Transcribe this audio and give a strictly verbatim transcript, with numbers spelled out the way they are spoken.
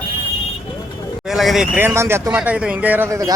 Fail ಆಗಿದೆ. ಈ crane ಬಂದು ಎತ್ತು ಮಟ್ಟ ಇದು ಹಿಂಗೆ ಇರೋದು ಇದು.